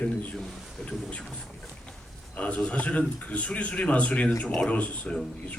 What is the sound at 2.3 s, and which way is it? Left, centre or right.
A man's voice, left.